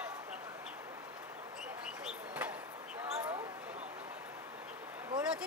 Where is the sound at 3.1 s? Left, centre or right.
Centre.